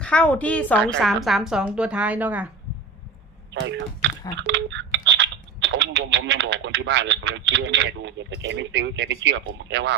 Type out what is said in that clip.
เข้าที่2332ตัวท้ายเนาะค่ะ ใช่ครับ ค่ะ ผมยังบอกคนที่บ้านเลยผมยังชี้ให้แม่ดูแต่แกไม่ซื้อแกไม่เชื่อผมแกว่า